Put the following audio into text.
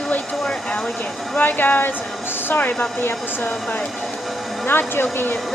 Alligator. Bye guys, I'm sorry about the episode, but I'm not joking, it